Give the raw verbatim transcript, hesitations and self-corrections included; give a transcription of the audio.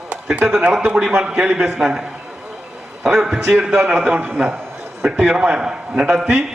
திட்டத்தை நடத்த முடியுமான்னு கேள்வி பேசினாங்க. தலைவர் பிச்சை எடுத்தா நடத்த சொன்னார். வெற்றிகரமா நடத்தி.